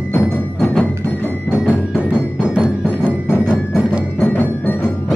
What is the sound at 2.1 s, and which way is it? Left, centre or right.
Music, centre.